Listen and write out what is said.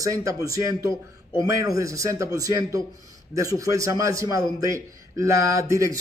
60% o menos del 60% de su fuerza máxima, donde la dirección.